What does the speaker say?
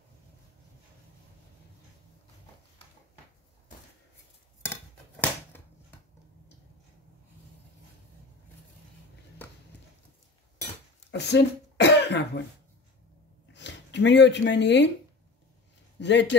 الصنف عفوا 88 زائد.